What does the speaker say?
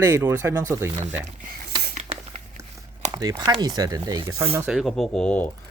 롤 설명서도 있는데. 근데 이 판이 있어야 된대. 이게 설명서 읽어보고.